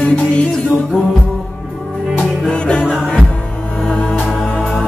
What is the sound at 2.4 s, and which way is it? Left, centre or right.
Music, centre.